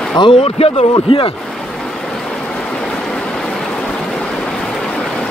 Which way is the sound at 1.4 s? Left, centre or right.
Centre.